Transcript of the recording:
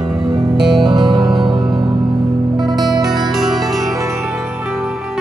(no speech)